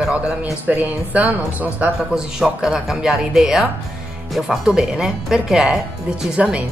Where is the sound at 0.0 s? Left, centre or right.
Centre.